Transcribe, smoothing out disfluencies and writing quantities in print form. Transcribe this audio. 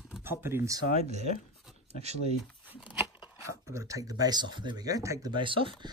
Pop it inside there. Actually, I've got to take the base off. There we go, take the base off.